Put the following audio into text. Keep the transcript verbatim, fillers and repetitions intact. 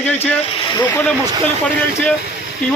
ગઈ છે, લોકોને મુશ્કેલી પડી રહી છે.